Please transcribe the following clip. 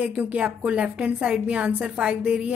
है, क्योंकि आपको left hand side भी आंसर 5 दे रही है।